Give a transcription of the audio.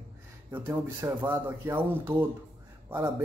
Eu tenho observado aqui a um todo. Parabéns.